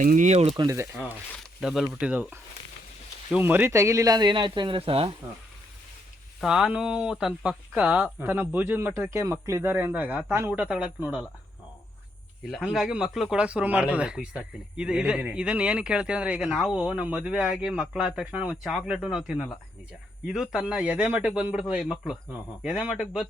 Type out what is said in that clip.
ಹಂಗೆ ಉಳ್ಕೊಂಡಿದೆ. ಡಬಲ್ ಬಿಟ್ಟಿದ್ದವು. ಇವು ಮರಿ ತೆಗಿಲಿಲ್ಲ ಅಂದ್ರೆ ಏನಾಯ್ತು ಅಂದ್ರೆ ಸರ್, ತಾನು ತನ್ನ ಪಕ್ಕ ತನ್ನ ಭುಜದ ಮಟ್ಟಕ್ಕೆ ಮಕ್ಕಳಿದ್ದಾರೆ ಅಂದಾಗ ತಾನು ಊಟ ತಗೊಳಕ್ ನೋಡಲ್ಲ. ಇಲ್ಲ. ಹಂಗಾಗಿ ಮಕ್ಕಳು ಕೊಡಕ್ ಶುರು ಮಾಡ್ತದೆ. ಕುಯ್ಸಾಕ್ತೀನಿ. ಇದನ್ನ ಏನು ಕೇಳ್ತೀನಿ ಅಂದ್ರೆ, ಈಗ ನಾವು ನಮ್ಮ ಮದುವೆ ಆಗಿ ಮಕ್ಕಳಾದ ತಕ್ಷಣ ಒಂದು ಚಾಕ್ಲೇಟು ನಾವು ತಿನ್ನಲ್ಲ. ನಿಜ. ಇದು ತನ್ನ ಎದೆ ಮಟ್ಟಕ್ಕೆ ಬಂದ್ಬಿಡ್ತದೆ ಈ ಮಕ್ಕಳು. ಎದೆ ಮಟ್ಟಕ್ಕೆ.